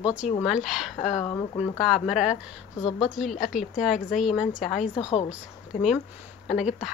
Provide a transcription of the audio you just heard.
تظبطي وملح، ممكن مكعب مرقه، تظبطي الأكل بتاعك زي ما انت عايزه خالص. تمام. أنا جبت.